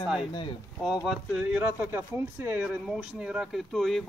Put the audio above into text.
Ne. O vat yra tokia funkcija ir InMotion yra, kai tu jeigu